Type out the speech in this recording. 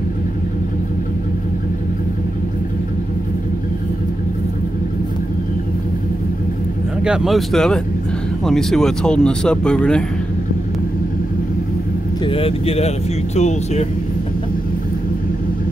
I got most of it. Let me see what's holding us up over there. Okay, I had to get out a few tools here.